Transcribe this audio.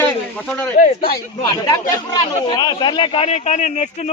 సర్లే, కానీ కానీ నెక్స్ట్.